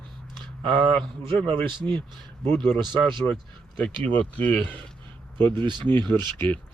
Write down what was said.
А вже навесні буду розсаджувати в такі от подвісні горшки.